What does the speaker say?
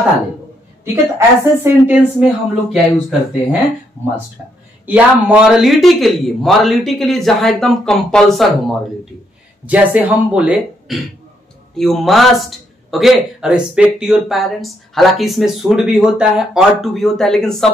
ले लो, ठीक है। तो ऐसे सेंटेंस में हम लोग क्या यूज करते हैं, मस्ट का। या मॉरलिटी के लिए, मॉरलिटी के लिए जहां एकदम कंपल्सन हो मॉरलिटी, जैसे हम बोले you must, okay, respect your parents. हालांकि इसमें शुड भी होता है, ऑट टू भी होता है, लेकिन सब।